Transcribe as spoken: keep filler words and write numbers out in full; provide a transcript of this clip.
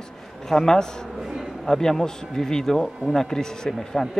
Jamás habíamos vivido una crisis semejante.